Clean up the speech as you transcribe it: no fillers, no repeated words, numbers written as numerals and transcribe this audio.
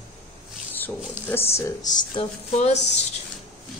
So this is the first.